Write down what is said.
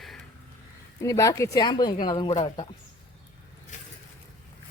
ഇനി ബാക്കി ചേമ്പ് നിൽക്കണതും കൂടെ വെട്ടാം.